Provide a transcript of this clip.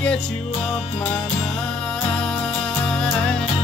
Get you off my mind.